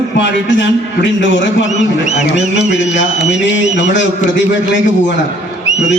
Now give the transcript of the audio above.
പാടിയിട്ട് ഞാൻ ഇവിടെ ഉണ്ട്, കുറെ പാട്ടുകളുണ്ട്. അങ്ങനെയൊന്നും വിടില്ല. അപ്പൊ ഇനി നമ്മുടെ പ്രദീപേട്ടനിലേക്ക് പോവാണ്. പ്രദീപ്.